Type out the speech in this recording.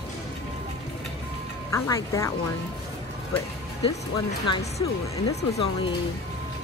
I like that one, but this one is nice too. And this was only